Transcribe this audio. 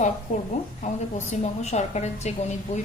Solve করব আমাদের পশ্চিমবঙ্গ সরকারের যে গণিত বই।